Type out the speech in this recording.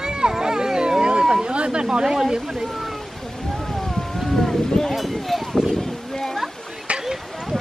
Bẩn ơi, bẩn đâu liếm vào đấy.